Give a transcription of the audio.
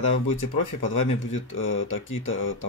Когда вы будете профи, под вами будет такие-то там.